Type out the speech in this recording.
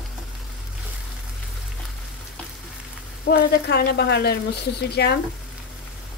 Bu arada karnabaharlarımı süzeceğim.